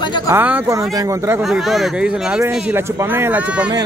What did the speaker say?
Ah, cuando te encontrás con suscriptores que dicen la vez y la chupamela, chupamela.